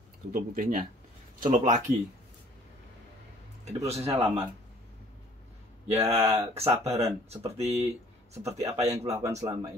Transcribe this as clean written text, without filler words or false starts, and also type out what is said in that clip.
Tutup putihnya, celup lagi. Jadi prosesnya lama. Ya kesabaran seperti apa yang kulakukan selama ini.